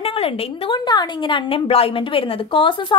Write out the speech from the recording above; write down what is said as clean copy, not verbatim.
കാരണങ്ങളുണ്ട് എന്തുകൊണ്ടാണ് ഇങ്ങനെ അൺഎംപ്ലോയ്മെന്റ് വരുന്നത്. കോസസ്.